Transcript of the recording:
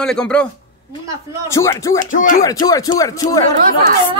¿No le compró? Una flor. Sugar, sugar, sugar, sugar, sugar, sugar.